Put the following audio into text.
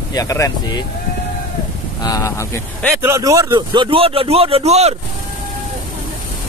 Ya keren sih. Ah, oke. Delok dhuwur, dhuwur, dhuwur, dhuwur, dhuwur.